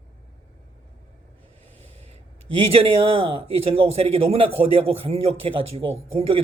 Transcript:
이전에야 이 전광옥 세력이 너무나 거대하고 강력해가지고 공격이.